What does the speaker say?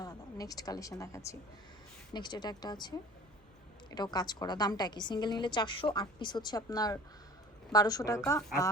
আলাদা। Next collection দেখাচ্ছি। Next এটা একটা আছে, এটাও কাজ করা, দামটা একই, সিঙ্গেল নিলে 400, 8 পিস হচ্ছে আপনার 1200 টাকা।